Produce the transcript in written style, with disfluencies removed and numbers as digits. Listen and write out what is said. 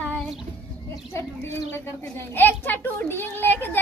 एक चटू डींग लेकर के जाएंगे। एक चटू डींग लेके।